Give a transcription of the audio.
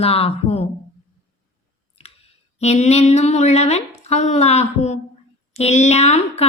അല്ലാഹു. എന്നെന്നും ഉള്ളവൻ അല്ലാഹു. എല്ലാം.